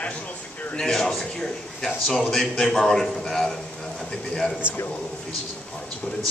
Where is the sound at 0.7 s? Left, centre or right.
Centre.